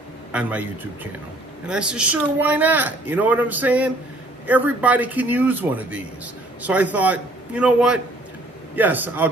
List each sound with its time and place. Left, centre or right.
0.3 s a man's voice: centre
1.7 s a man's voice: centre